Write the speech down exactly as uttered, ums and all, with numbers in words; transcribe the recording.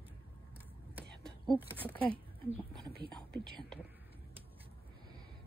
Oh, okay. I'm not gonna be, I'll be gentle.